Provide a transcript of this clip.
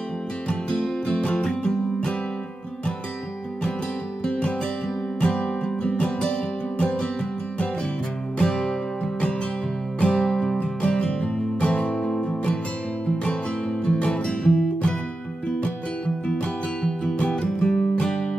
(no speech)